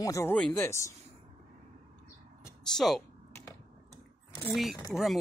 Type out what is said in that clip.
Want to ruin this. So we remove.